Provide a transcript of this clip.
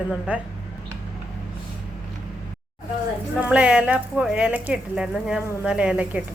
വരുന്നുണ്ട്. നമ്മൾ ഏലക്ക ഇട്ടില്ലായിരുന്നു, ഞാൻ 3-4 ഏലക്ക.